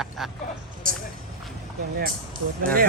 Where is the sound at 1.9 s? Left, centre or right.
Right.